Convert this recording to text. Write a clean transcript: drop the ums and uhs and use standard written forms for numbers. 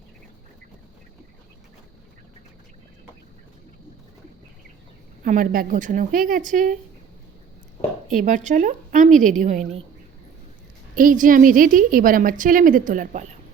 আমার ব্যাগ গোছানো হয়ে গেছে। এবার চলো আমি রেডি হয়ে নিই। এই যে আমি রেডি, এবার আমার ছেলে মেয়েদের তোলার পালা।